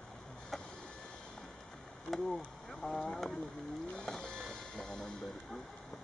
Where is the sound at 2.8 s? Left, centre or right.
Centre.